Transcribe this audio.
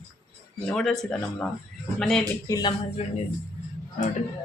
Noodles ಇದೆ ನಮ್ಮ ಮನೆಯಲ್ಲಿ. ಇಲ್ಲಿ ನಮ್ಮ ಹಸ್ಬೆಂಡ್ ನೋಡ್ರಿ.